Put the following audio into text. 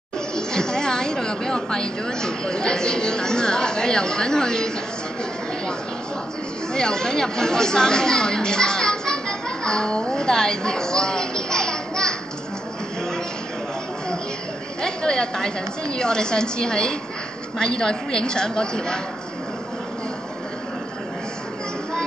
你睇下呢度又俾我發現咗一條巨大龍躉啊！佢游緊去，哇！佢游緊入去個山窿裏面啊！好大條啊！嗰度有大神仙魚，我哋上次喺馬爾代夫影相嗰條啊。